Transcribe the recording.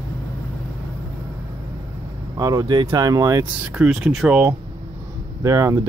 Auto daytime lights, cruise control there on the